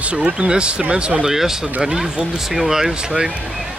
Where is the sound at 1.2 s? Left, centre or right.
Centre.